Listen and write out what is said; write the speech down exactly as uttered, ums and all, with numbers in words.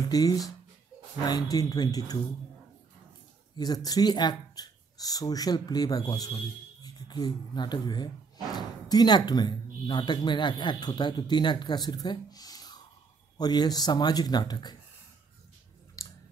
Maltese nineteen twenty two is a three act social play by Goswami. क्योंकि नाटक जो है तीन एक्ट में, नाटक में एक्ट होता है तो तीन एक्ट का सिर्फ है और ये सामाजिक नाटक है।